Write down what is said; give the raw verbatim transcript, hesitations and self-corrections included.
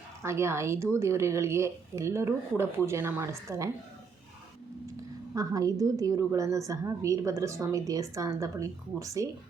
ಹಾಗೆ ಆ ಐದು ದೇವರುಗಳಿಗೆ ಎಲ್ಲರೂ ಕೂಡ ಪೂಜೆಯನ್ನು ಮಾಡಿಸ್ತಾರೆ. ಆ ಐದು ದೇವರುಗಳನ್ನು ಸಹ ವೀರಭದ್ರ ಸ್ವಾಮಿ ದೇವಸ್ಥಾನದ ಬಳಿ ಕೂರಿಸಿ.